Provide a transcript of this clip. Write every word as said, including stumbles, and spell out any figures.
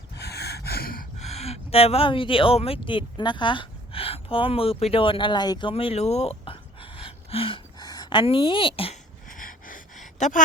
แต่ว่าวิดีโอไม่ติดนะคะ เพราะมือไปโดนอะไรก็ไม่รู้ อันนี้ ถ้าพา